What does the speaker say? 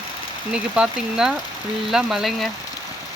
இன்றைக்கி பார்த்தீங்கன்னா ஃபுல்லாக மழைங்க.